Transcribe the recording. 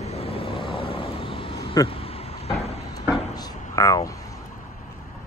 Wow.